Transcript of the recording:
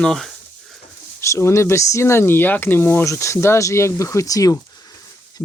Що вони без сіна ніяк не можуть. Навіть як би хотів.